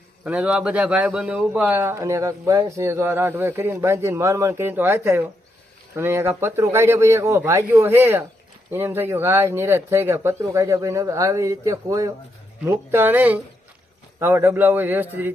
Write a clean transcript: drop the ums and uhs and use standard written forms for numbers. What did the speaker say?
અને જો આ બધા ભાઈ બંધો ઊભા અને કાંઈક બાય છે, તો આ રાઠ કરીને બાંધીને માન માન કરીને તો હાથ આવ્યો. અને એક આ પતરું કાઢ્યા પછી એક એવો ભાગ્યો છે, એને એમ થઈ ગયું ઘાસ નિરાશ થઈ ગયા. પતરું કાઢ્યા પછી આવી રીતે કોઈ મૂકતા નહીં, આવા ડબલા હોય વ્યવસ્થિત રીતે.